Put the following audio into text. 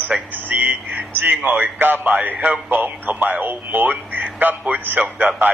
城市之外，加埋香港同埋澳門，根本上就大。